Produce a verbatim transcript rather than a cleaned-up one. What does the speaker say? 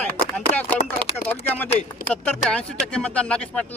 आमच्या तालुक्यामध्ये सत्तर ते ऐंशी टक्के मतदान नागेश पाटील.